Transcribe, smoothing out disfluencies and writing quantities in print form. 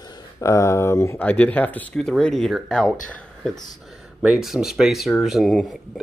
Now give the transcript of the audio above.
I did have to scoot the radiator out. It's made some spacers and